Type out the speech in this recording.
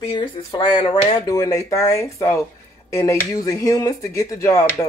Spirits is flying around doing their thing. So, and they using humans to get the job done.